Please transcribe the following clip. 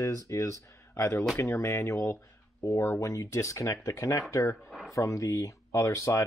Is either look in your manual or when you disconnect the connector from the other side.